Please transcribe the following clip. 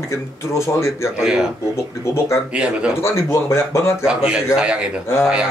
Bikin true solid yang kayu bobok dibobok kan. Iya, betul. Itu kan dibuang banyak banget kan pasti Wah, gila, kan. Sayang itu. Nah, Sayang.